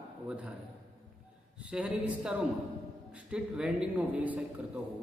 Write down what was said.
વધારે. શહેરી વિસ્તારોમાં સ્ટ્રીટ વેન્ડિંગનો વ્યવસાય કરતો હોવો.